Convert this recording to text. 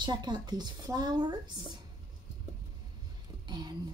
Check out these flowers. And